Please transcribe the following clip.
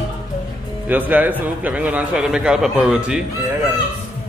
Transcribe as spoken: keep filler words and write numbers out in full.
Yes guys, so Kevin gonna try to make our pepper roti. Yeah guys.